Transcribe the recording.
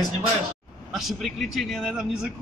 Снимаешь? Наши приключения на этом не закончились.